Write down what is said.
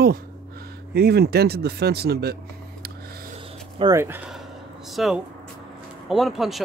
Cool. It even dented the fence in a bit. Alright, so I want to punch